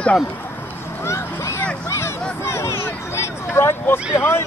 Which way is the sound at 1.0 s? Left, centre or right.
Left.